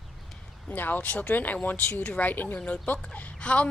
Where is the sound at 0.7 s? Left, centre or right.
Left.